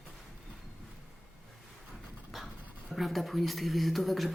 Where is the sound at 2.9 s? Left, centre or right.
Centre.